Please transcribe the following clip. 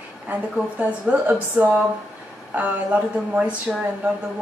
And the koftas will absorb a lot of the moisture and a lot of the